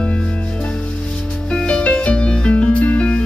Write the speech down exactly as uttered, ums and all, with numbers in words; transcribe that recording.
(no speech)